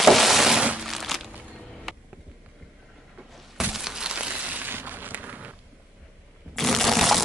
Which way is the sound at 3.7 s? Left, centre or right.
Centre.